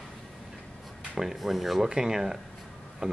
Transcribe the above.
When you're looking at a